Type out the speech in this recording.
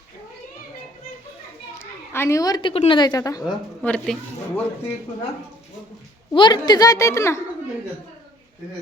आणि वरती कुठनं जायचं आता? अ? वरती. वरती पुन्हा. वरती जाता येत ना.